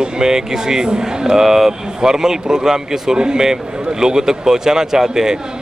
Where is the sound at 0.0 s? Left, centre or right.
Centre.